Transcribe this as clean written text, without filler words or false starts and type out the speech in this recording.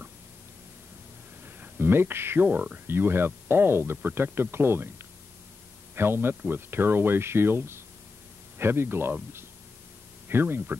Make sure you have all the protective clothing: helmet with tearaway shields, heavy gloves, hearing protection.